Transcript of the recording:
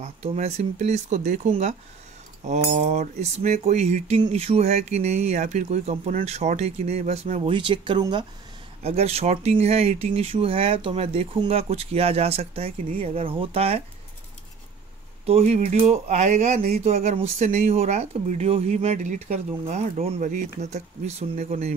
तो मैं सिंपली इसको देखूंगा और इसमें कोई हीटिंग इशू है कि नहीं या फिर कोई कंपोनेंट शॉर्ट है कि नहीं, बस मैं वही चेक करूंगा। अगर शॉर्टिंग है, हीटिंग इशू है तो मैं देखूंगा कुछ किया जा सकता है कि नहीं। अगर होता है तो ही वीडियो आएगा, नहीं तो अगर मुझसे नहीं हो रहा है तो वीडियो ही मैं डिलीट कर दूंगा। Don't worry, इतना तक भी सुनने को नहीं।